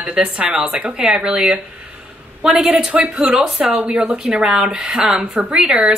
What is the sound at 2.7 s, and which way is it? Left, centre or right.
Speech, right.